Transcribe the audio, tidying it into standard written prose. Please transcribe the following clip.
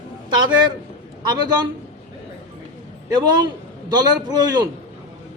তাদের আবেদন এবং দলের প্রয়োজন।